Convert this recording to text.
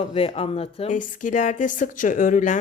Ve anlatım. Eskilerde sıkça örülen.